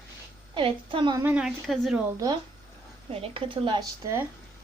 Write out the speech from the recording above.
Evet, tamamen artık hazır oldu. Böyle katılaştı.